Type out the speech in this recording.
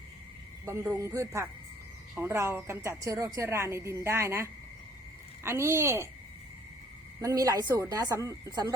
บำรุงพืชผัก ของเรากำจัดเชื้อโรคเชื้อราในดินได้นะ อันนี้ มันมีหลายสูตรนะสำ